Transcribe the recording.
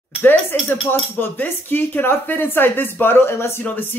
This is impossible. This key cannot fit inside this bottle unless you know the secret.